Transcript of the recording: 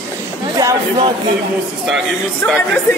We are vlogging. Even sister. No, I just say.